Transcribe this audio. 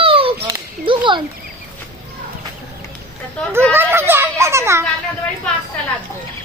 দুগুণ। দুগুণ নাকি 100 টাকা? বাড়ি 5টা লাগবে।